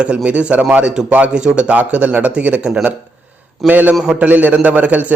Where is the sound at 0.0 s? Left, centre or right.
Centre.